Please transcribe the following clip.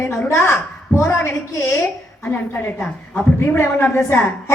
నరుడా పోరా వెనక్కి అని అంటాడట. అప్పుడు భీముడు ఏమన్నాడు తెలుసా?